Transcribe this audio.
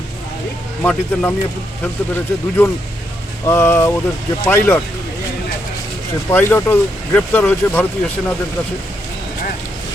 মাটিতে নামিয়ে ফেলতে পেরেছে। দুজন ওদের যে পাইলট, সে পাইলটও গ্রেপ্তার হয়েছে ভারতীয় সেনাদের কাছে।